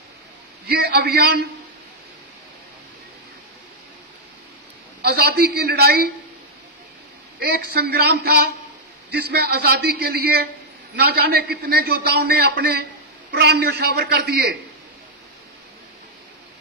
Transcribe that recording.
ये अभियान आजादी की लड़ाई एक संग्राम था जिसमें आजादी के लिए ना जाने कितने योद्धाओं ने अपने प्राण न्यौछावर कर दिए।